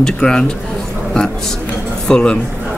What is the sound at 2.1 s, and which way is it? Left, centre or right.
Speech, centre.